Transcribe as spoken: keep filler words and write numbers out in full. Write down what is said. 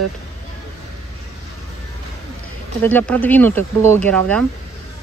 Это для продвинутых блогеров, да?